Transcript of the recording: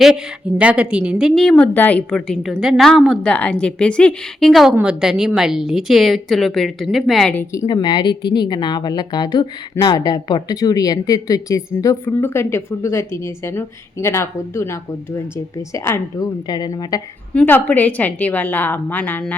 ఇందాక తినింది నీ ముద్ద, ఇప్పుడు తింటుంది నా ముద్ద అని చెప్పేసి ఇంకా ఒక ముద్దని మళ్ళీ చేతిలో పెడుతుంది మ్యాడీకి. ఇంకా మ్యాడీ తిని ఇంకా నా వల్ల కాదు, నా పొట్ట చూడు ఎంత ఎత్తు వచ్చేసిందో, ఫుల్ కంటే ఫుల్గా తినేసాను, ఇంకా నాకొద్దు నాకొద్దు అని చెప్పేసి అంటూ ఉంటాడనమాట. ఇంకా అప్పుడే చంటి వాళ్ళ అమ్మ నాన్న.